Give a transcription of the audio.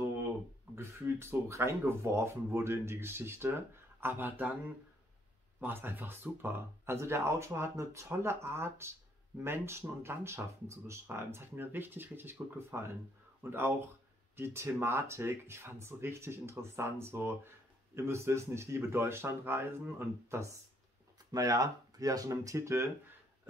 So gefühlt so reingeworfen wurde in die Geschichte. Aber dann war es einfach super. Also der Autor hat eine tolle Art, Menschen und Landschaften zu beschreiben. Es hat mir richtig, richtig gut gefallen. Und auch die Thematik, ich fand es richtig interessant. So, ihr müsst wissen, ich liebe Deutschlandreisen und das, naja, hier ja schon im Titel.